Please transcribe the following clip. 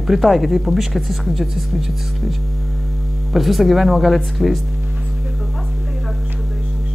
Pritaikyti, po biškį atsiskleidžia, atsiskleidžia, atsiskleidžia. Per visą gyvenimą gali atsiskleisti. Gal paskaita yra kažkada iš anksčiau?